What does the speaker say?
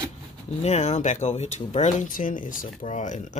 Now back over here to Burlington. It's a bra and